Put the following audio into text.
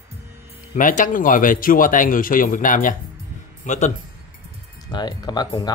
Máy chất nước ngoài về chưa qua tay người sử dụng Việt Nam nha, mới tinh. Đấy, các bác cùng ngắm.